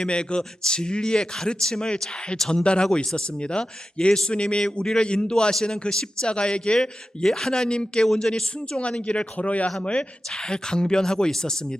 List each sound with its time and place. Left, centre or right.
0.0 s speech: left
2.4 s a man's voice: centre
2.8 s a man's voice: centre
6.2 s speech: left
7.2 s a man's voice: centre
8.0 s a man's voice: centre
9.0 s speech: left
10.3 s a man's voice: centre